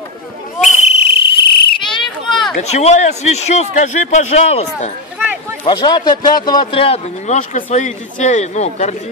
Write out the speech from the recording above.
Для чего я свищу, скажи, пожалуйста. Вожатая пятого отряда, немножко своих детей, ну,